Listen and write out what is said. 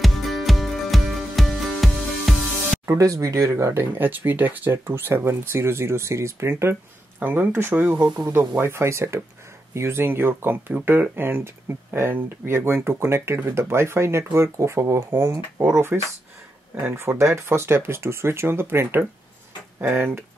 Today's video regarding HP DeskJet 2700 series printer. I'm going to show you how to do the Wi-Fi setup using your computer, and we are going to connect it with the Wi-Fi network of our home or office. And for that, first step is to switch on the printer, and